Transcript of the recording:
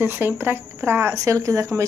Sempre pra se ele quiser comer.